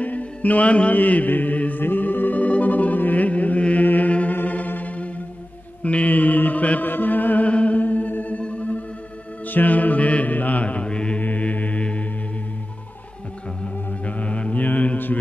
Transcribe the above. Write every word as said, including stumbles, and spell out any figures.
နွမ်းမြေပေစေ။ နေပပြန်ချမ်းတဲ့လာတွေ အခါကမြန်ချွေ။